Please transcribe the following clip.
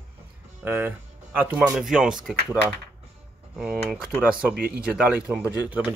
A tu mamy wiązkę, która sobie idzie dalej, która będzie.